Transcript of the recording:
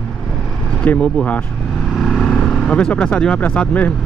Queimou borracha. Vamos ver se o apressadinho é apressado mesmo.